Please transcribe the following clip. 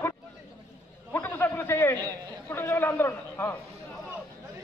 కుటుంబ సభ్యులు చేయండి, కుటుంబ సభ్యులు అందరూ.